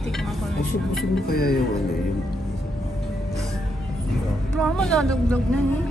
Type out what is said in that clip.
Tikman ko na siya. Usog-usog mo kaya yung ano, yung Bro, madadagdag na ni.